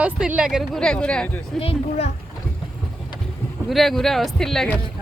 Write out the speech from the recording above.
অস্থির লাগে ঘুরে ঘুরে। ঘুরে ঘুরে অস্থির লাগে।